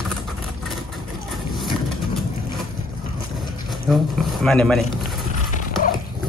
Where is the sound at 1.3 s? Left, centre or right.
Centre.